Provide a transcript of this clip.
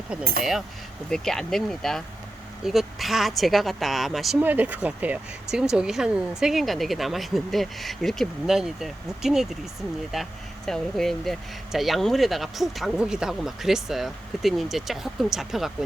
폈는데요. 뭐 몇 개 안 됩니다. 이거 다 제가 갖다 아마 심어야 될 것 같아요. 지금 저기 한 3개인가 4개 남아있는데 이렇게 못난이들, 웃긴 애들이 있습니다. 자, 우리 고객님들, 자, 약물에다가 푹 담그기도 하고 막 그랬어요. 그랬더니 이제 조금 잡혀갖고.